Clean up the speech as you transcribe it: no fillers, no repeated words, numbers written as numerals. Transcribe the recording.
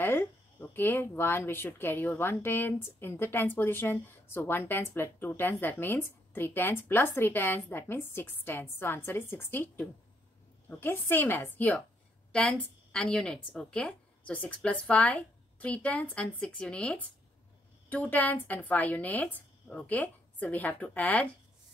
Okay, 1 we should carry over 1 tens in the tens position. So 1 tens plus 2 tens, that means 3 tens plus 3 tens, that means 6 tens. So answer is 62. Okay, same as here, tens and units. Okay, so 6 plus 5, 3 tens and 6 units, 2 tens and 5 units. Okay, so we have to add.